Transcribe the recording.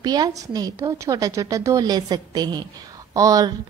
प्याज, नहीं तो छोटा छोटा दो ले सकते हैं। और।